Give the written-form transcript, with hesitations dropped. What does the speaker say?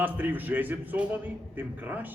Настрій вже зіпсований, тим краще.